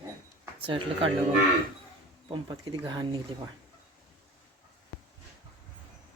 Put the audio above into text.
साईडला काढलं बघा, पंपात किती घाण निघली बघा.